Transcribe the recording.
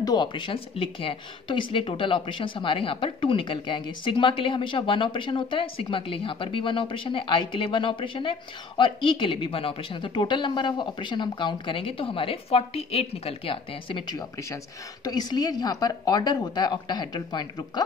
दो ऑपरेशंस लिखे हैं, तो इसलिए टोटल ऑपरेशंस हमारे यहाँ पर 2 निकल के आएंगे। सिग्मा के लिए हमेशा 1 ऑपरेशन होता है, सिग्मा के लिए यहाँ पर भी 1 ऑपरेशन है, आई के लिए 1 ऑपरेशन है और ई के लिए भी 1 ऑपरेशन है। तो total number of operation हम काउंट करेंगे तो हमारे 48 निकल के आते हैं सिमेट्री ऑपरेशंस। तो इसलिए यहाँ पर ऑर्डर होता है octahedral point group का।